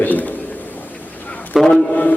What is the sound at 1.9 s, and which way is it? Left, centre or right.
Speech, left.